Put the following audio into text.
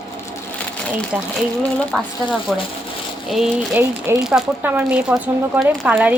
এইগুলো হলো 5 টাকা করে। এই এই এই পাঁপড়টা আমার মেয়ে পছন্দ করে, কালারিং।